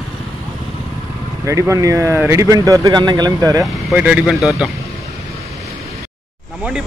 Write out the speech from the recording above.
Ready பண்ணிட்டு வரதுக்கு அண்ணன் கிளம்பிட்டாரு. போயிட்டு ரெடி பண்ணிட்டு வரட்டும். நம்ம வண்டி.